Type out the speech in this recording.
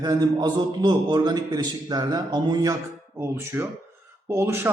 Efendim azotlu organik bileşiklerden amonyak oluşuyor. Bu oluşan